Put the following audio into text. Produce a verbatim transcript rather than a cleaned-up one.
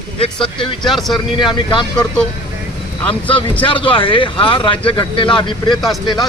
एक सत्य विचार सरणीने आम्ही काम करतो. आमचा विचार जो आहे हा राज्यघटनेला अभिप्रेत असलेला.